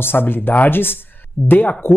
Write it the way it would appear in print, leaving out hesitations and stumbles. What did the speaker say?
Responsabilidades de acordo